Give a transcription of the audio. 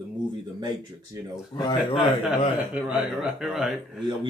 movie The Matrix, you know. Right. We